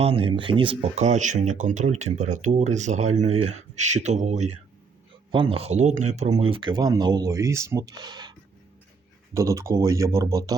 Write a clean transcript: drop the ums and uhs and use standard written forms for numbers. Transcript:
Механізм покачування, контроль температури загальної щитової, ванна холодної промивки, ванна олово-вісмут, додатково є барбота.